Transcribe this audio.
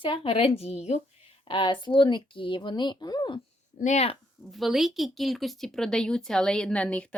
Радію. Слоники, вони, ну, не в великій кількості продаються, але на них.